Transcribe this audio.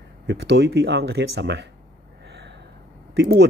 វាផ្ទុយពីអង្គធាតុសមាស។ ទី4។